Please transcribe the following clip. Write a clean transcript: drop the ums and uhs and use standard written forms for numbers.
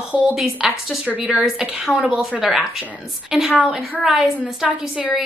Hold these ex-distributors accountable for their actions. And how, in her eyes, in this docuseries,